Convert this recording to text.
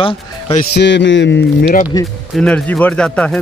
ऐसे में मेरा भी एनर्जी बढ़ जाता है।